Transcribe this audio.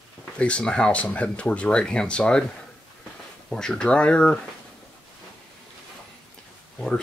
Facing the house, I'm heading towards the right-hand side. Washer dryer, water